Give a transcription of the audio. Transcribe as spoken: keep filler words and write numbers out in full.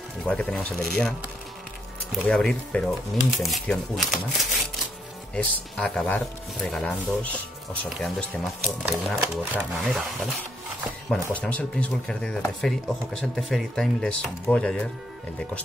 Igual que teníamos el de Liliana. Lo voy a abrir, pero mi intención última es acabar regalándoos o sorteando este mazo de una u otra manera, ¿vale? Bueno, pues tenemos el Planeswalker de Teferi. Ojo que es el Teferi Timeless Voyager, el de coste.